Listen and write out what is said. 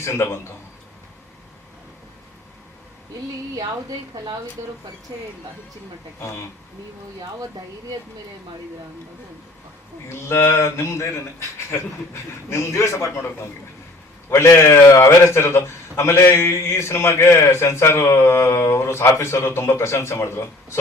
ಇಂದ ಬಂತು. ಇಲ್ಲಿ ಯಾವುದೇ ಕಲಾವಿದರು ಪರಿಚಯ ಇಲ್ಲ ಹೆಚ್ಚಿನ ಮಟ್ಟಕ್ಕೆ. ನೀವು ಯಾವ ಧೈರ್ಯದ ಮೇಲೆ ಮಾಡಿದ್ರ ಅನ್ನೋದು ಒಂದು. ಇಲ್ಲ, ನಿಮ್ಮ ಧೈರ್ಯನೇ. ನಿಮ್ಮ ನೀವೇ ಸಪೋರ್ಟ್ ಮಾಡ್ಬೇಕು ನಮಗೆ. ಒಳ್ಳೆ ಅವೇರ್ನೆಸ್ ಇರೋದು. ಆಮೇಲೆ ಈ ಸಿನಿಮಾಗೆ ಸೆನ್ಸಾರ್ ಅವರು, ಆಫೀಸರು ತುಂಬ ಪ್ರಶಂಸೆ ಮಾಡಿದ್ರು. ಸೊ.